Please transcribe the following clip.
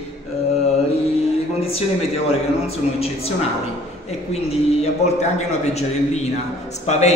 Le condizioni meteoriche non sono eccezionali e quindi a volte anche una pioggerellina spaventa.